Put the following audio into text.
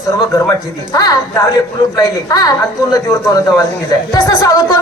सर्व घरमा ठेवी. दारले कुलूप लायले. आणि तू नदीवर तो दवा निघी जाय. तसं स्वागत.